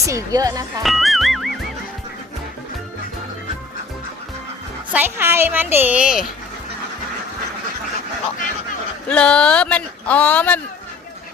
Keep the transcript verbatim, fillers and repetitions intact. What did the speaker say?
ฉีกเยอะนะคะ ใส่ไข่มันดี อ๋อ เหรอมัน อ๋อ มัน